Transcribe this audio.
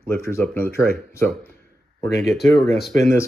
lifters up into the tray. So we're gonna get to it. We're gonna spin this.